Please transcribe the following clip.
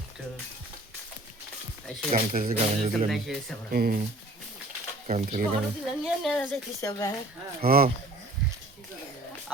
গান থেকে গান দিলাম। গান থেকে গান। নিয়ে নিয়ে যাইতেছে আবার। হ্যাঁ।